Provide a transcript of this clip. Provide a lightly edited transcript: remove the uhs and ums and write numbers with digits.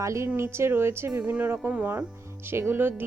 বালির নিচে রয়েছে বিভিন্ন রকম ওয়ার্ম, সেগুলো।